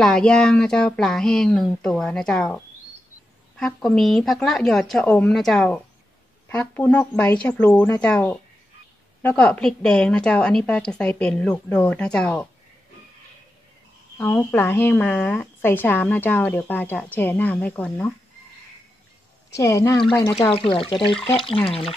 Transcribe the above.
ป๋าย่างนะเจ้า ป๋าแห้งนึ่งตั๋วนะเจ้า ผักก็มีผักละยอดชะอมนะเจ้า ผักปูนกใบชะพลูนะเจ้า แล้วก็พริกแดงนะเจ้า อันนี้ป้าจะใส่เป๋นลูกโดดนะเจ้า เอาป๋าแห้งมาใส่ชามนะเจ้า เดี๋ยวป้าจะแช่น้ำไว้ก่อนเนาะ แช่น้ำไว้นะเจ้า เผื่อจะได้แกะง่ายนะ